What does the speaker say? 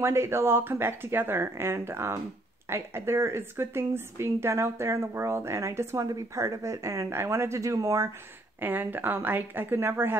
One day they'll all come back together, and there is good things being done out there in the world, and I just wanted to be part of it, and I wanted to do more, and I could never have.